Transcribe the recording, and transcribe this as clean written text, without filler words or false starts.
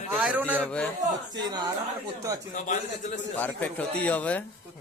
হতেই হবে। পারফেক্ট হতেই হবে।